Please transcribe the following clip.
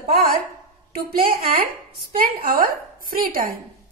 Park to play and spend our free time.